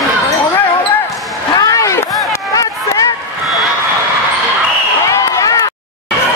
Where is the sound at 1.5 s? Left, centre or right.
Left.